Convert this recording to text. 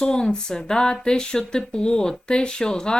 Сонце, да, те, що тепло, те, що